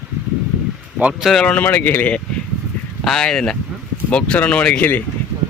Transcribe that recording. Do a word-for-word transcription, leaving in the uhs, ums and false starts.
Boxer ஒன்றும் மடக்கலையே. ஆ, இது என்ன பாக்ஸர் ஒன்றும் மடக்கலையே.